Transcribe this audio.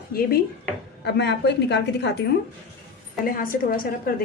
ये भी। अब मैं आपको एक निकाल के दिखाती हूँ। पहले हाथ से थोड़ा सा रब कर।